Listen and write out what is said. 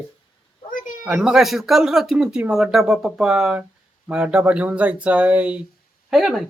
आणि मग अशी काल रात्री म्हणती मला डबा, पप्पा मला डबा घेऊन जायचा आहे, है का नाही?